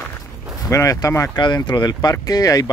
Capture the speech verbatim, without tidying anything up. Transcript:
Bueno, ya estamos acá dentro del parque. Hay